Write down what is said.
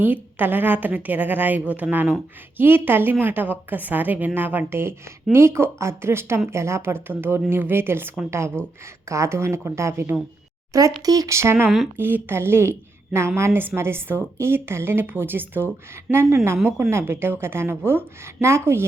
నీ తలరాతను తిరగరాయబోతున్నాను. ఈ తల్లి మాట ఒక్కసారి విన్నావంటే నీకు అదృష్టం ఎలా పడుతుందో నువ్వే తెలుసుకుంటావు. కాదు అనుకుంటా విను. ప్రతి క్షణం ఈ తల్లి నామాన్ని స్మరిస్తూ, ఈ తల్లిని పూజిస్తూ నన్ను నమ్ముకున్న బిడ్డవు కదా నువ్వు. నాకు.